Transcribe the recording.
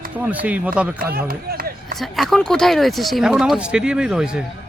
তখন সেই মোতাবেক কাজ হবে। আচ্ছা, এখন কোথায় রয়েছে সেই মূর্তি? এখন আমাদের স্টেডিয়ামেই রয়েছে।